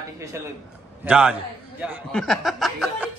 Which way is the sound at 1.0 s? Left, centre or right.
Centre.